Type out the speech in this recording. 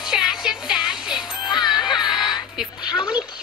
Trash and fashion. Uh-huh. How many